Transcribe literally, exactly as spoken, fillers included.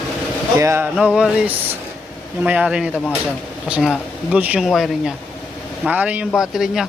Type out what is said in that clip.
Kaya no worries yung may-ari nito mga sir. Kasi nga goods yung wiring niya. Maaaring yung battery niya.